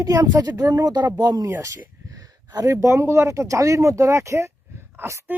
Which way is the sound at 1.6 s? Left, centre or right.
Right.